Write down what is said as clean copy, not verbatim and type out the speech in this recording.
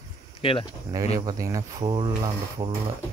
கீழே. இந்த வீடியோ பார்த்தீங்கன்னா full and full.